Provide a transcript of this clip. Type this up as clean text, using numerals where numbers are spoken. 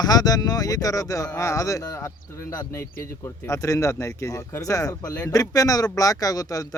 ಮಹಾದನ್ನು ಈ ಥರದ್ದು ಅದು. 10ರಿಂದ 15 ಕೆಜಿ ಕೊಡ್ತೀವಿ. 10ರಿಂದ 15 ಕೆಜಿ. ಕರುಗಳು ಸ್ವಲ್ಪ ಲೇಟ್. ಡ್ರಿಪ್ ಏನಾದರೂ ಬ್ಲಾಕ್ ಆಗುತ್ತಾ ಅಂತ?